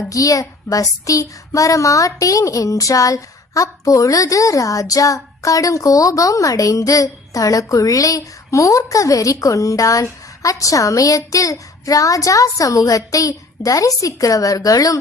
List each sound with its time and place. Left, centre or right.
0.1 s a child's voice: left